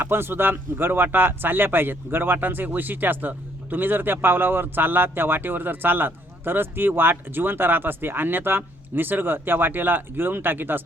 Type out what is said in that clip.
आपण सुद्धा गडवाटा चालल्या पाहिजेत. गडवाटांचं एक वैशिष्ट्य असतं, तुम्ही जर त्या पावलावर चाललात, त्या वाटेवर जर चाललात तरच ती वाट जिवंत राहत असते, अन्यथा निसर्ग त्या वाटेला गिळून टाकीत असतो.